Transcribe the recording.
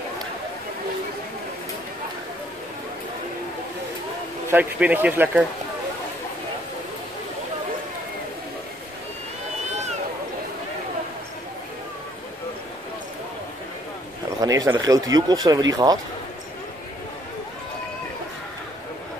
Suikerspinnetjes, lekker. Nou, we gaan eerst naar de grote joekels, hebben we die gehad.